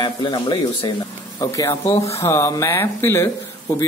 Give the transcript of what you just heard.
മാപ്പിൽ നമ്മൾ യൂസ് ചെയ്യുന്നത്. ഓക്കെ, അപ്പോൾ മാപ്പിൽ.